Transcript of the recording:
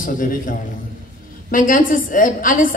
Dei ricami. Mein ganzes, alles.